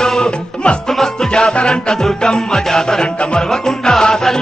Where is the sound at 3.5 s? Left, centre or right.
Centre.